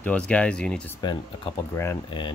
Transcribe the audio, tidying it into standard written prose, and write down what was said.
Those guys, you need to spend a couple grand and